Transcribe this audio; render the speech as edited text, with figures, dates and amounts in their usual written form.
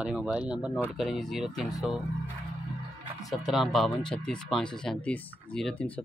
हमारे mobile number note करें जी, 0317 5236537, 0300।